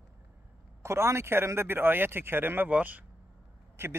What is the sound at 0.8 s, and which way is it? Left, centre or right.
Speech, right.